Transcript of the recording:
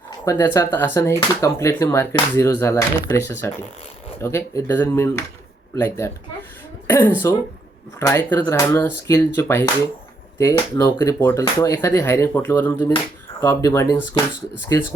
पण त्याचा अर्थ असं नाही की completely market zero झाला आहे फ्रेशरसाठी. Okay, it doesn't mean like that. So try करत राहणं, स्किल जे पाहिजे ते नोकरी पोर्टल किंवा एखादी हायरिंग पोर्टलवरून तुम्ही top demanding skills.